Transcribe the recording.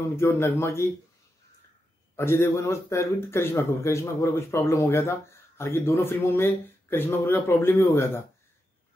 उनकी और नगमा की। Ajay Devgan was pair with Karisma Kapoor. Karisma Kapoor का कुछ प्रॉब्लम हो गया था, हालांकि दोनों फिल्मों में करिश्मा कपूर का प्रॉब्लम ही हो गया था।